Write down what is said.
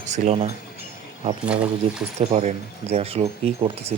ছিল না। আপনারা যদি বুঝতে পারেন যে আসলে কি করতেছিল।